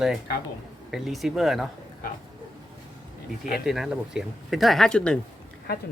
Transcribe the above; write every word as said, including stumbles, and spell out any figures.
เลย ครับผม เป็น receiver เนาะ ครับ ดี ที เอส ด้วยนะ ระบบเสียง เป็นเท่าไหร่ ห้าจุดหนึ่ง ห้าจุด